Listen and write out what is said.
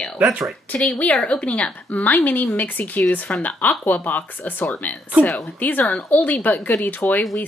That's right. Today we are opening up My Mini Mixie Q's from the Aquabox assortment. Cool. So these are an oldie but goodie toy. We